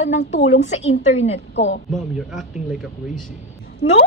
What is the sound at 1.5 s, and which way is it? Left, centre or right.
Speech, left.